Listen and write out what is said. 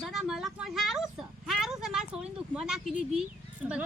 દાદા મલકમાં સારું છે, સારું છે. મારી છોડીને દુઃખમાં નાખી દીધી.